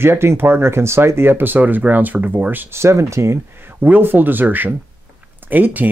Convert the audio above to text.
Objecting partner can cite the episode as grounds for divorce. 17, willful desertion. 18,